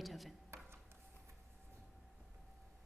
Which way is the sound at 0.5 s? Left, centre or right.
Right.